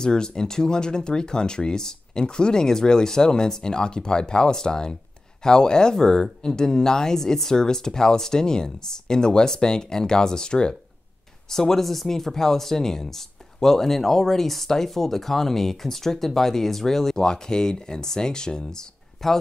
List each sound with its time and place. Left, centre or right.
0.0 s speech: centre